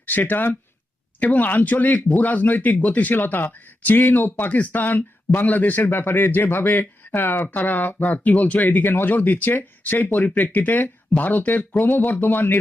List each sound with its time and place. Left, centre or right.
0.0 s speech: left